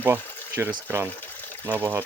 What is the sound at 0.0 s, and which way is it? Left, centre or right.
Speech, right.